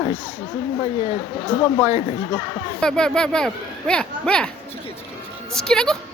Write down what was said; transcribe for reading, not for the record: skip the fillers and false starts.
아이씨, 쇼딩바이에 두 번 봐야 돼 이거. 뭐야, 뭐야, 뭐야, 뭐야, 뭐야? 치키라고?